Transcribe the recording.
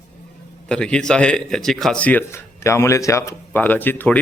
तर हीच आहे याची खासियत, त्यामुळेच ह्या बागाची थोडी.